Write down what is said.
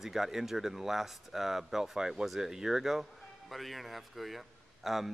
He got injured in the last belt fight. Was it a year ago? About a year and a half ago, yeah.